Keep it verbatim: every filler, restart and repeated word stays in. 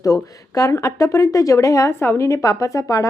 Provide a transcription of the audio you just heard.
कारण आत्तापर्यंत जेवढ्या ह्या सावनीने पापाचा पाढा.